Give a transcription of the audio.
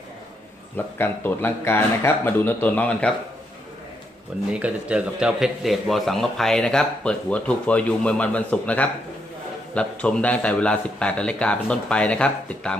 รับการตรวจร่างกายนะครับ มาดูเนื้อตัวน้องกันครับ วันนี้ก็จะเจอกับเจ้าเพชรเดชวอสังกภัยนะครับ เปิดหัว2 for you มวยมันวันศุกร์นะครับ รับชมได้ตั้งแต่เวลา 18 นาฬิกาเป็นต้นไปนะครับ ติดตาม